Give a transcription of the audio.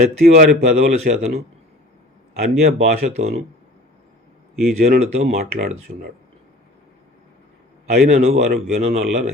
ప్రతివారి పెదవుల చేతను అన్య భాషతోనూ ఈ జనులతో మాట్లాడుచున్నాడు, అయినను వారు విననొల్ల.